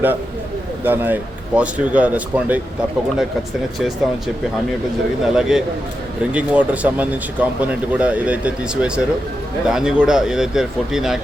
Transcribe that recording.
దాన్ని పాజిటివ్గా రెస్పాండ్ అయ్యి తప్పకుండా ఖచ్చితంగా చేస్తామని చెప్పి హామీ ఇవ్వడం జరిగింది. అలాగే డ్రింకింగ్ వాటర్ సంబంధించి కాంపోనెంట్ కూడా ఏదైతే తీసివేశారో దాన్ని కూడా ఏదైతే 14 యాక్ట్.